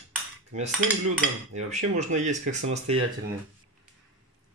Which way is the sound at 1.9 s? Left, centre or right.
Right.